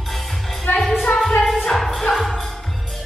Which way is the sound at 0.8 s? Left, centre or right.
Centre.